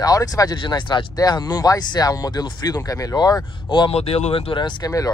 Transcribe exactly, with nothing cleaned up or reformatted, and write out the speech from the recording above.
A hora que você vai dirigir na estrada de terra, não vai ser o modelo Freedom que é melhor ou a modelo Endurance que é melhor.